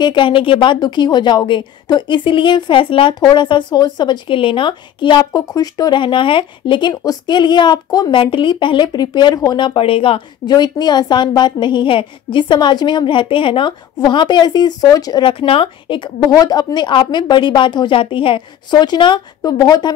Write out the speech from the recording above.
के कहने के बाद दुखी हो जाओगे। तो इसलिए फैसला थोड़ा सा सोच समझ के लेना कि आपको खुश तो रहना है, लेकिन उसके लिए आपको मेंटली पहले प्रिपेयर होना पड़ेगा, जो इतनी आसान बात नहीं है। जिस समाज में हम रहते हैं ना, वहाँ पे ऐसी सोच रखना एक बहुत अपने आप में बड़ी बात हो जाती है। सोचना तो बहुत।